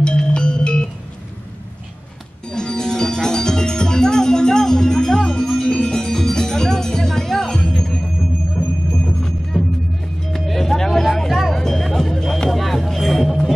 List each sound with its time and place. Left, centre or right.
0.0 s music: left
2.5 s music: centre